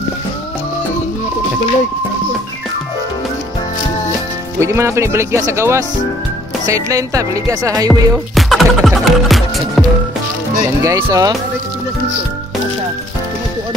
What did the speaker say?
Pwede man nato ibaligya sa gawas. Sideline ta, baligya sa highway oh. Yan guys oh.